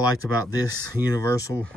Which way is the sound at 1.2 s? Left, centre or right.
Centre.